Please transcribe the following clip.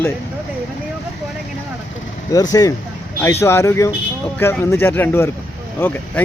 എന്തോ ദൈവനിയോഗം പോലെ ഇങ്ങനെ നടക്കുന്നു. തീർച്ചയായും ആയുസ്സും ആരോഗ്യവും ഒക്കെ ഒന്നിച്ചേരട്ടെ രണ്ടുപേർക്കും. Okay, thank.